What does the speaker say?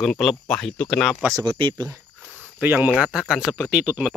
Pelepah itu kenapa seperti itu? Itu yang mengatakan seperti itu teman.